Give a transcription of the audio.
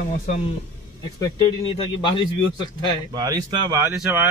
मौसम एक्सपेक्टेड ही नहीं था कि बारिश भी हो सकता है। बारिश था, बारिश जब आया।